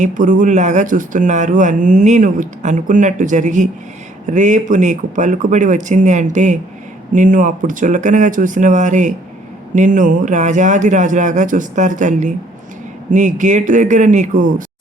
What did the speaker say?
పురుగుల్లాగా చూస్తున్నారు. అన్నీ నువ్వు అనుకున్నట్టు జరిగి రేపు నీకు పలుకుబడి వచ్చింది అంటే నిన్ను అప్పుడు చులకనగా చూసిన వారే నిన్ను రాజాది రాజులాగా చూస్తారు తల్లి. నీ గేటు దగ్గర నీకు.